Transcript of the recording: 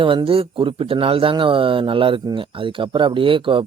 வந்து குறிப்பிட்ட நாள் தாங்க நல்லா இருக்குங்க. அதுக்கப்புறம் அப்படியே.